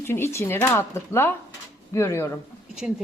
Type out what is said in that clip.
Bütün içini rahatlıkla görüyorum. İçini.